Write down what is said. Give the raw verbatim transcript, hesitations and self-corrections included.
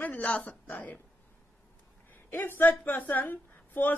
में ला सकता है। If such person for